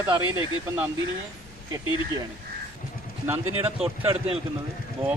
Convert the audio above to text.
തറയിലേക്ക് ഇപ്പം നന്ദിനിയെ കെട്ടിയിരിക്കുകയാണ്. നന്ദിനിയുടെ തൊട്ടടുത്ത് നിൽക്കുന്നത്.